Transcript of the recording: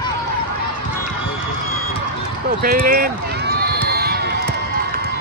Go, Peyton.